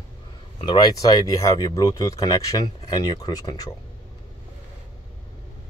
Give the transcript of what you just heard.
On the right side, you have your Bluetooth connection and your cruise control.